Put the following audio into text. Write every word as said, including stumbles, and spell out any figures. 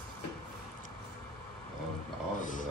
Đỏ.